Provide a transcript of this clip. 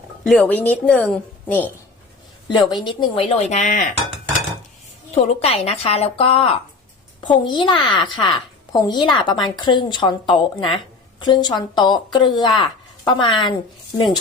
เหลือไว้นิดนึงนี่ เหลือไว้นิดนึงไว้โรยหน้า ถั่วลูกไก่นะคะ แล้วก็ ผงยี่หร่าค่ะ ผงยี่หร่าประมาณครึ่งช้อนโต๊ะนะ ครึ่งช้อนโต๊ะ เกลือประมาณ1